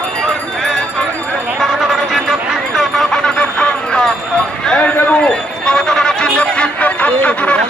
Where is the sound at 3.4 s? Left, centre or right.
Centre.